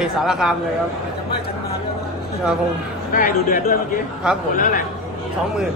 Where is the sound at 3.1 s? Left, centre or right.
Left.